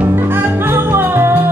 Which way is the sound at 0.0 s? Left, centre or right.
Right.